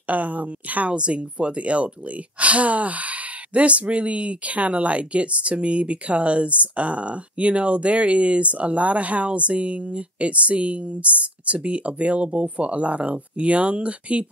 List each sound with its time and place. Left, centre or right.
0.0 s a woman's voice: right
0.8 s speech: right